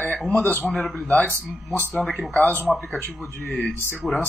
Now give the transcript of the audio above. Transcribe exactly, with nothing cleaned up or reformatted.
É uma das vulnerabilidades, mostrando aqui no caso um aplicativo de, de segurança.